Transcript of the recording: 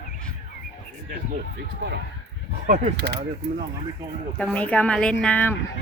Det är småfix bara. Ja, just det. Det är som en annan amerikansk ตรงนี้ก็มาเล่นน้ำ